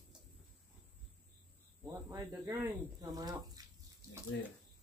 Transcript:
What made the drain come out? It did.